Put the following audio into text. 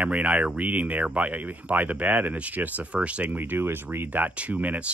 Emery and I are reading there by the bed, and it's just the first thing we do is read that 2-minute